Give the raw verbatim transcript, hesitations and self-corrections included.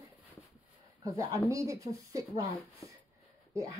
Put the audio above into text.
'Cause I need it to sit right. It